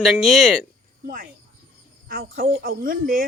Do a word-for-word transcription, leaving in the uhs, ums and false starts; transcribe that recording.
อย่างนี้ ห่วย เอาเขาเอาเงินเด้